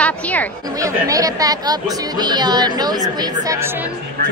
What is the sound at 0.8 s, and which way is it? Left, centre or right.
Speech, centre.